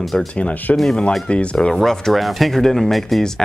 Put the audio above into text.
13. I shouldn't even like these. They're the rough draft. Tinker didn't make these.